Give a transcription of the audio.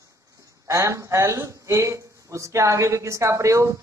MLA, उसके आगे भी किसका प्रयोग?